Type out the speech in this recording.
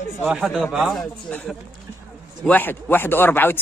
1 4 1 1 4.